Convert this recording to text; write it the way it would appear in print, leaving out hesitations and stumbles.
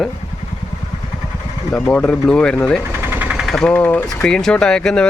Border blue വരുന്നത്. അപ്പോൾ screenshot അയക്കുന്നവർ.